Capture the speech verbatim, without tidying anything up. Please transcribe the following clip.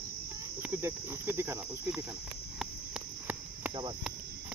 उसको देख, उसको दिखाना, उसको दिखाना. शाबाश.